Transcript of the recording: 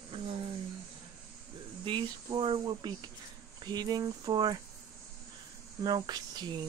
These four will be competing for Milk Team.